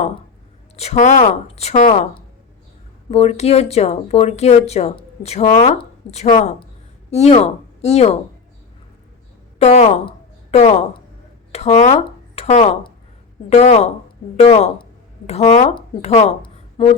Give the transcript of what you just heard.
ছ, ছ, বর্গীয় জ, বর্গীয় জ, ঝ, ঝ, ইয়, ইয়, ট, ট, ঠ, ঠ, ড, ড, ঢ, ঢ।